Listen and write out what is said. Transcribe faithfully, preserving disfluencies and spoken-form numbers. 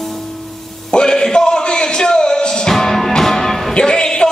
Well, if you're gonna be a judge, you ain't gonna.